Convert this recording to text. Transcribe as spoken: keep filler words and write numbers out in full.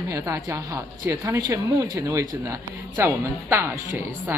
朋友大家好，这汤丽券目前的位置呢，在我们大雪山。